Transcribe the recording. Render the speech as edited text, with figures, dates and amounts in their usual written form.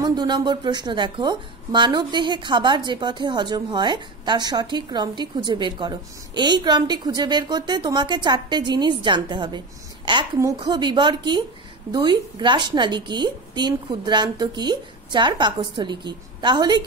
যেমন 2 নম্বর প্রশ্ন দেখো, মানব দেহে খাবার যে পথে হজম হয় তার সঠিক ক্রমটি খুঁজে বের করো। এই ক্রমটি খুঁজে বের করতে তোমাকে চারটে জিনিস জানতে হবে। 1, মুখ বিবর কি, 2, গ্রাসনালী কি, 3, ক্ষুদ্রান্ত কি, 4, পাকস্থলী কি। তাহলেই